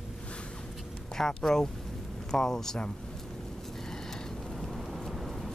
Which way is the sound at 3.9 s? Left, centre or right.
Centre.